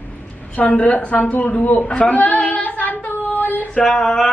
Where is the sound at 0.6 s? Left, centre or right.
Left.